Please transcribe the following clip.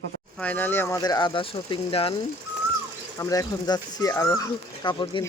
Finally আমাদের আধা shopping ডান। আমরা এখন যাচ্ছি আরো কাপড় কিনতে।